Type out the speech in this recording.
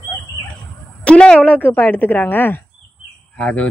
Kilo எவ்வளோக்குப்பா எடுத்துக்கிறாங்க? அது.